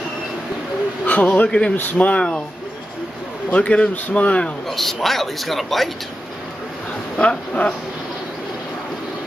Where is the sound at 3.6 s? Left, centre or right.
Left.